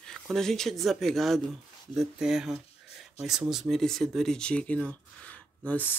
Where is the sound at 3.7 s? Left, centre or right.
Centre.